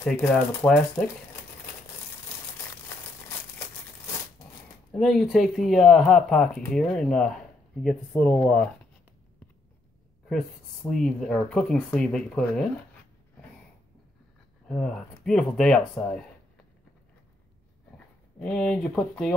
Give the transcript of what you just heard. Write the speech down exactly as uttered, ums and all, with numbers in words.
Take it out of the plastic. And then you take the uh, Hot Pocket here and uh, you get this little uh, crisp sleeve or cooking sleeve that you put it in. Uh, it's a beautiful day outside. And you put the